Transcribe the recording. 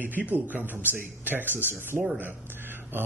People who come from, say, Texas or Florida.